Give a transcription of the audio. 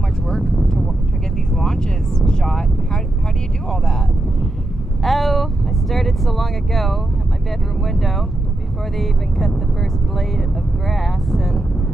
Much work to get these launches shot. How do you do all that? Oh, I started so long ago at my bedroom window before they even cut the first blade of grass, and